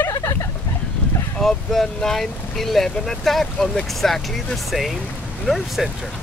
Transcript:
Of the 9/11 attack on exactly the same nerve center.